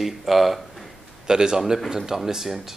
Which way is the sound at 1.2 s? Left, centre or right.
Centre.